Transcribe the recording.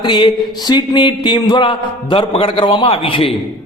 સીટની ટીમ દ્વારા ધરપકડ કરવામાં આવી છે.